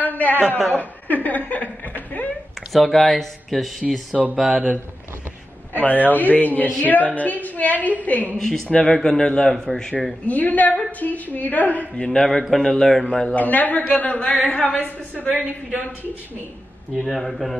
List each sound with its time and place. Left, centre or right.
0.0 s a man's voice: left
2.7 s speech: centre
4.4 s speech: centre
5.7 s a woman's voice: left
8.4 s a man's voice: centre
10.2 s a woman's voice: left
12.0 s a man's voice: centre
12.3 s a man's voice: centre
13.1 s a man's voice: centre
13.4 s a woman's voice: left
16.9 s speech: centre